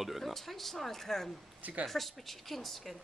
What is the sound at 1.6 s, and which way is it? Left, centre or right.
Speech, right.